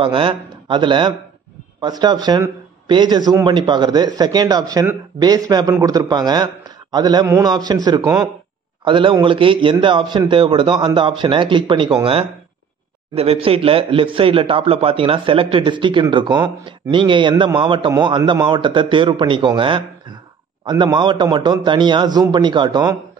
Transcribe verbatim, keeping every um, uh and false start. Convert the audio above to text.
அதில் first option பேஜை zoom பண்ணி பார்க்குறது, second option base மேப்புன்னு கொடுத்துருப்பாங்க. அதில் மூணு ஆப்ஷன்ஸ் இருக்கும். அதில் உங்களுக்கு எந்த ஆப்ஷன் தேவைப்படுதோ அந்த ஆப்ஷனை கிளிக் பண்ணிக்கோங்க. இந்த வெப்சைட்டில் லெஃப்ட் சைடில் டாப்பில் பார்த்தீங்கன்னா செலக்ட் டிஸ்ட்ரிக்ட்னு இருக்கும். நீங்கள் எந்த மாவட்டமோ அந்த மாவட்டத்தை தேர்வு பண்ணிக்கோங்க. அந்த மாவட்டம் மட்டும் தனியாக ஜூம் பண்ணி காட்டும்.